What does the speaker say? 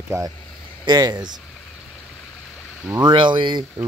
Guy is really,